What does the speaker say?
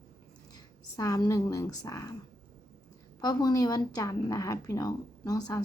3113 เพราะพรุ่งนี้วันจันทร์นะคะ พี่น้องน้องสาว